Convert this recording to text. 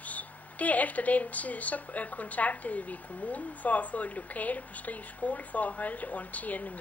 Derefter den tid, så kontaktede vi kommunen for at få et lokale på Strib Skole for at holde det orienterende møde.